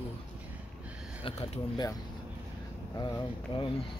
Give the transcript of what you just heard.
Akatuombea.